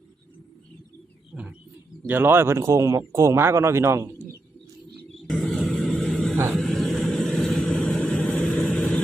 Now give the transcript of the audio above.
เดี๋ยวรอให้เพิ่นโค้งมาก่อนเนาะพี่น้อง